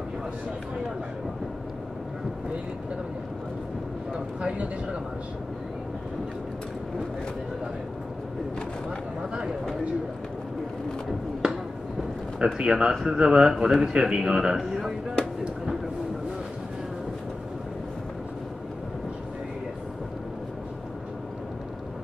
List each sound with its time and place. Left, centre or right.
4.4 s speech: right
11.4 s a sound: centre
12.5 s speech: centre